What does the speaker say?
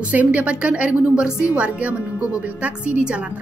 Usai mendapatkan air minum bersih, warga menunggu mobil taksi di jalan.